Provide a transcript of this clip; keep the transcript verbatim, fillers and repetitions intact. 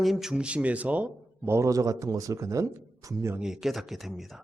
중심에서 멀어져 갔던 것을 그는 분명히 깨닫게 됩니다.